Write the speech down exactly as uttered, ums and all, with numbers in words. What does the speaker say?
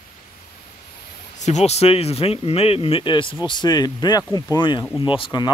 Se vocês vêm, me, me, se você bem acompanha o nosso canal,